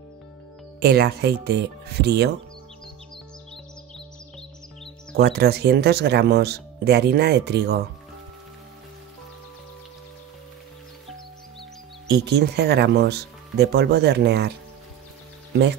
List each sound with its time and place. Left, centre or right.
0.7 s speech: right
5.1 s speech: right
12.1 s speech: right